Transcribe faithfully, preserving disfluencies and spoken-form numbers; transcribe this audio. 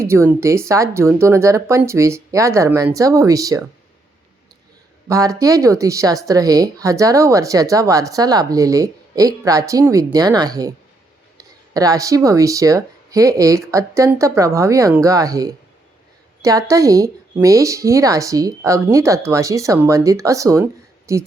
जून ते सात जून दोन हजार पंचवीस या दरम्यानचं भविष्य. भारतीय ज्योतिषशास्त्र हे हजारो वर्षाचा वारसा लाभलेले एक प्राचीन विज्ञान आहे. राशी भविष्य हे एक अत्यंत प्रभावी अंग आहे. त्यातही मेष ही राशी अग्नितत्वाशी संबंधित असून ती.